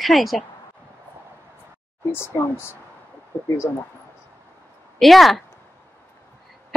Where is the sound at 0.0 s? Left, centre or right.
Centre.